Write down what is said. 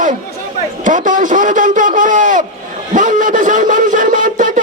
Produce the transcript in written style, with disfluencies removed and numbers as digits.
যতই ষড়যন্ত্র করো, বাংলাদেশের মানুষের মন থেকে।